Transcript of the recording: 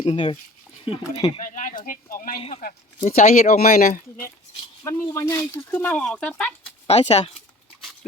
เลย ได้ไล่ดอกเฮ็ดออกใหม่เท่ากับ นี่ใช้เห็ดออกไหมนะ นี่แหละ มันหมู่มาใหญ่คือเมาออกซะไป ไปซะ